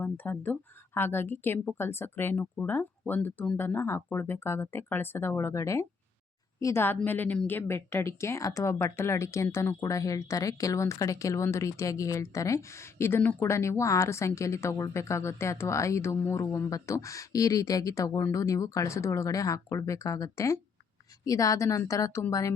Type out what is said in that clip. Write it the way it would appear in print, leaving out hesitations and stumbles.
ಅಂಥದ್ದು. ಹಾಗಾಗಿ ಕೆಂಪು ಕಲ್ಸಕ್ಕರೆಯನ್ನು ಕೂಡ ಒಂದು ತುಂಡನ್ನು ಹಾಕ್ಕೊಳ್ಬೇಕಾಗತ್ತೆ ಕಳಸದ ಒಳಗಡೆ. ಇದಾದಮೇಲೆ ನಿಮಗೆ ಬೆಟ್ಟಡಿಕೆ ಅಥವಾ ಬಟ್ಟಲ ಅಡಿಕೆ ಅಂತಲೂ ಕೂಡ ಹೇಳ್ತಾರೆ. ಕೆಲವೊಂದು ಕಡೆ ಕೆಲವೊಂದು ರೀತಿಯಾಗಿ ಹೇಳ್ತಾರೆ. ಇದನ್ನು ಕೂಡ ನೀವು 6 ಸಂಖ್ಯೆಯಲ್ಲಿ ತಗೊಳ್ಬೇಕಾಗುತ್ತೆ ಅಥವಾ 5, 3, 9 ಈ ರೀತಿಯಾಗಿ ತಗೊಂಡು ನೀವು ಕಳಸದೊಳಗಡೆ ಹಾಕ್ಕೊಳ್ಬೇಕಾಗತ್ತೆ. ಇದಾದ ನಂತರ ತುಂಬಾ.